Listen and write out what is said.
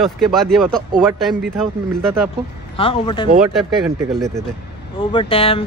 उसके बाद ये बताओ, ओवर टाइम भी था उसमें, मिलता था आपको? हाँ, over time. Over time कई घंटे कर लेते थे? Over time.